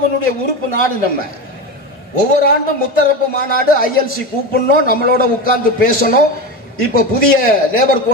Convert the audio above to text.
உறுப்பு நாடு நம்ம. ஒவ்வொரு ஆண்டும் முத்தரப்பு மாநாடு ILC கூப்பிடணும், நம்மளோட உட்கார்ந்து பேசணும். இப்ப புதிய லேபர்.